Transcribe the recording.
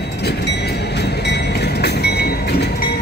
(no speech)